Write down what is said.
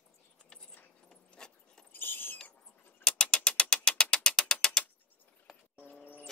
(no speech)